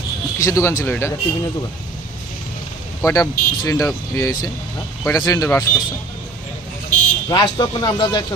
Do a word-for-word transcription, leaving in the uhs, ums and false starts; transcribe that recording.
কিসের দোকান ছিল এটা? এটা টিফিনের দোকান। কয়টা সিলিন্ডার ইয়ে হয়েছে? হ্যাঁ? কয়টা সিলিন্ডার বার্স্ট করছে? ব্রাশ তখন আমরা যে একটা।